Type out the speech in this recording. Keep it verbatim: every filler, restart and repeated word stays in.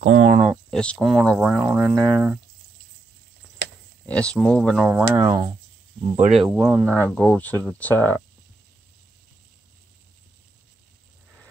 Going, it's going around in there. It's moving around, but it will not go to the top.